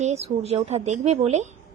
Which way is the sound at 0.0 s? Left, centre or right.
Right.